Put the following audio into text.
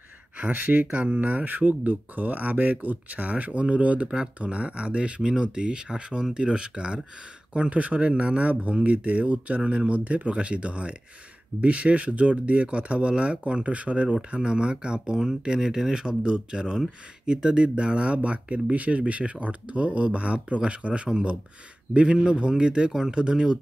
হাসি, কান্না, সুখ দুঃখ, আবেগ উচ্ছ্বাস, অনুরোধ প্রার্থনা, আদেশ মিনতি, শাসন তিরস্কার কণ্ঠস্বরের নানা ভঙ্গিতে উচ্চারণের মধ্যে প্রকাশিত হয়। বিশেষ জোর দিয়ে কথা বলা, কণ্ঠস্বরের ওঠানামা, কাঁপন, টেনে টেনে শব্দ উচ্চারণ ইত্যাদির দ্বারা বাক্যের বিশেষ বিশেষ অর্থ ও ভাব প্রকাশ করা সম্ভব। বিভিন্ন ভঙ্গিতে কণ্ঠধ্বনি।